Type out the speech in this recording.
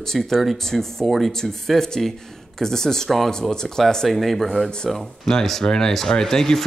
230, 240, 250, because this is Strongsville. It's a Class A neighborhood, so. Nice, very nice. All right, thank you for